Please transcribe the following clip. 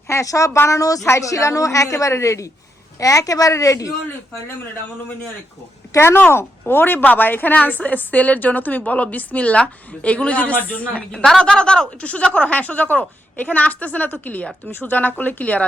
হ্যাঁ, সব বানানো, সাইড শিলানো, একেবারে রেডি, একেবারে রেডি। কেন? ওরে বাবা, এখানে সেলের জন্য তুমি বলো বিসমিল্লাহ। এগুলো যদি দাঁড়াও দাঁড়াও দাঁড়াও, একটু সোজা করো। হ্যাঁ সোজা করো, এখানে আসতেছে না তো ক্লিয়ার, তুমি সোজা না করলে ক্লিয়ার।